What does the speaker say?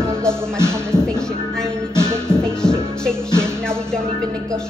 In love with my conversation. I ain't even really say shit. Shape shift, now we don't even negotiate.